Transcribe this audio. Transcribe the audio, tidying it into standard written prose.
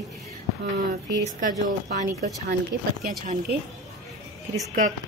फिर इसका जो पानी को छान के, पत्तियां छान के, फिर इसका।